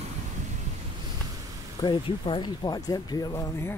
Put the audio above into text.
Quite a few parking spots empty along here.